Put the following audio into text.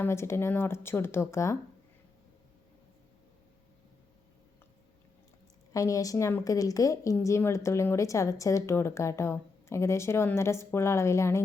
വെച്ചിട്ട് തന്നെ ഒന്ന് ഉടച്ചു കൊടുത്ത് നോക്കുക. അതിനുശേഷം നമുക്കിതിലേക്ക് ഇഞ്ചിയും വെളുത്തുള്ളിയും കൂടി ചതച്ചത് ഇട്ട് കൊടുക്കാം കേട്ടോ. ഏകദേശം ഒരു 1.5 സ്പൂൺ അളവിലാണ്.